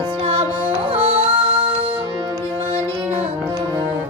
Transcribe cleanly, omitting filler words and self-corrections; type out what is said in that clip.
শ্রাবণ মানে না তো।